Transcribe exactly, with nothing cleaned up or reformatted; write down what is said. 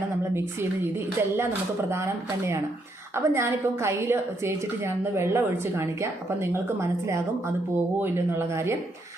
നമ്മൾ മിക്സ് ചെയ്യുന്ന രീതി, ഇതെല്ലാം നമുക്ക് പ്രധാനം തന്നെയാണ്. അപ്പം ഞാനിപ്പം കയ്യിൽ തേച്ചിട്ട് ഞാനൊന്ന് വെള്ളം ഒഴിച്ച് കാണിക്കാം. അപ്പം നിങ്ങൾക്ക് മനസ്സിലാകും അത് പോകുമോ ഇല്ലയോ എന്നുള്ള കാര്യം.